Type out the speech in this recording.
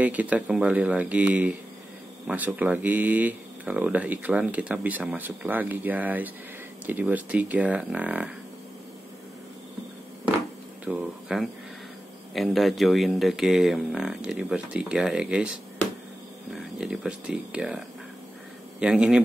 Kita kembali lagi, masuk lagi. Kalau udah iklan kita bisa masuk lagi guys. Jadi bertiga. Nah, tuh kan, Enda join the game. Nah, jadi bertiga ya guys. Nah, jadi bertiga. Yang ini.